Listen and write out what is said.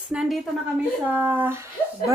Nandito na kami sa